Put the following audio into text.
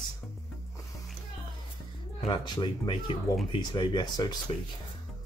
And actually make it one piece of ABS, so to speak.